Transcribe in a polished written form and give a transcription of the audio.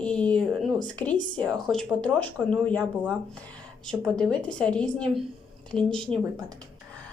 І, ну, скрізь, хоч потрошку, ну, я була, щоб подивитися різні клінічні випадки.